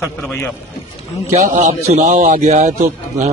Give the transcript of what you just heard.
सख्त रवैया। क्या अब चुनाव आ गया है तो?